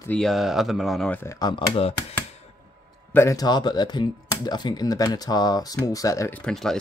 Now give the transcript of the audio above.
The other Milano, I think, other Benatar, but they're I think in the Benatar small set it's printed like this.